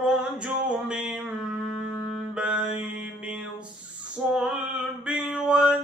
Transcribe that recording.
من بين الصلب.